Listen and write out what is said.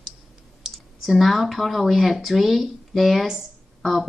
So now total we have 3 layers of